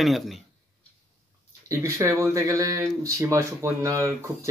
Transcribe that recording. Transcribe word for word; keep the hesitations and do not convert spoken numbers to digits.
আপনি এই বিষয়ে বলতে গেলে সীমা সুপর্ণার খুব।